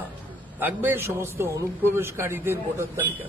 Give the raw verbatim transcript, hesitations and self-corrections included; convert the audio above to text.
থাকবে, সমস্ত অনুপ্রবেশকারীদের ভোটার তালিকা।